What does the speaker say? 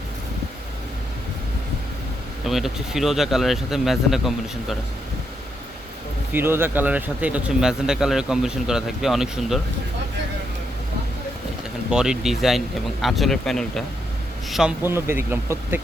এবং এটা হচ্ছে ফিরোজা কালারের সাথে ম্যাজেন্ডা কম্বিনেশন করা। ফিরোজা কালারের সাথে এটা হচ্ছে ম্যাজেন্ডা কালারের কম্বিনেশন করা থাকবে, অনেক সুন্দর। দেখেন বডির ডিজাইন এবং আঁচলের প্যানেলটা সম্পূর্ণ ব্যতিক্রম। প্রত্যেক।